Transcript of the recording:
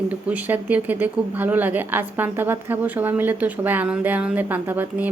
কিন্তু পুঁই শাক দিয়েও খেতে খুব ভালো লাগে। আজ পান্তা ভাত খাবো সবাই মিলে, তো সবাই আনন্দে আনন্দে পান্তা ভাত নিয়ে।